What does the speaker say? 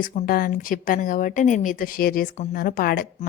చేసుకుంటానని చెప్పాను కాబట్టి నేను మీతో షేర్ చేసుకుంటున్నాను.